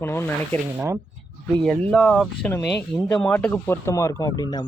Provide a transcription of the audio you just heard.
நினைக்கிறீங்கன்னா இப்போ எல்லா ஆப்ஷனுமே இந்த மாட்டுக்கு பொருத்தமாக இருக்கும் அப்படின்னா.